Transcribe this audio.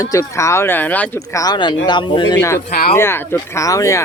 จุดขาวเนี่ย ลายจุดขาวน่ะ ดำเลยนะ ผมไม่มีจุดขาว เนี่ย จุดขาวเนี่ย